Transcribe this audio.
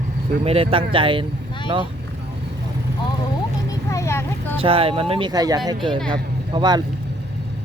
คือไม่ได้ตั้งใจเนาะ อ๋อโอ้ไม่มีใครอยากให้เกิด ใช่ มันไม่มีใครอยากให้เกิดครับ เพราะว่า